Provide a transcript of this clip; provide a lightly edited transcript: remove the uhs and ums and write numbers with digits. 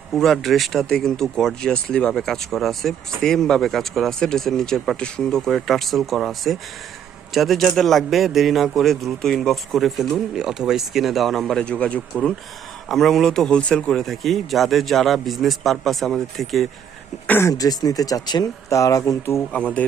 পুরা ড্রেসটাতে কিন্তু গর্জিয়াসলি ভাবে কাজ করা আছে, সেম ভাবে কাজ করা আছে। ড্রেসের নিচের পাটে সুন্দর করে টার্সেল করা আছে। যাদের যাদের লাগবে দেরি না করে দ্রুত ইনবক্স করে ফেলুন অথবা স্ক্রিনে দেওয়া নাম্বারে যোগাযোগ করুন। আমরা মূলত হোলসেল করে থাকি। যারা বিজনেস পারপাসে আমাদের থেকে ড্রেস নিতে চাচ্ছেন তারা কিন্তু আমাদের।